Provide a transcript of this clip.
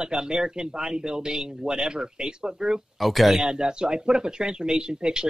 Like American bodybuilding, whatever Facebook group. Okay. And so I put up a transformation picture.